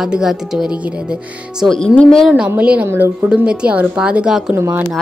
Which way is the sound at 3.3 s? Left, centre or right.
Centre.